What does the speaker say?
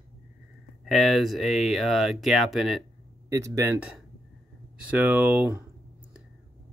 Has a gap in it. It's bent. So